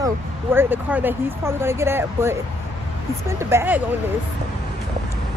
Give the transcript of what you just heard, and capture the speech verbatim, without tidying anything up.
Where the car that he's probably gonna get at, but he spent the bag on this.